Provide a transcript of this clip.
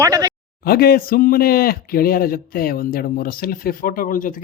ಹಾಗೆ ಸುಮ್ಮನೆ ಗೆಳೆಯರ ಜೊತೆ ಒಂದೆರಡು ಮೂರು ಸೆಲ್ಫಿ ಫೋಟೋಗಳ ಜೊತೆಗೆ.